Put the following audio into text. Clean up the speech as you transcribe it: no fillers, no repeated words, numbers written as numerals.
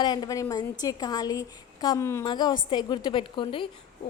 అలాంటివన్నీ మంచి కాలి కమ్మగా వస్తాయి, గుర్తుపెట్టుకోండి.